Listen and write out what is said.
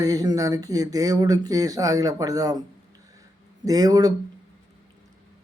చేసిన దానికి దేవుడికి సాగిలపడదాం. దేవుడు.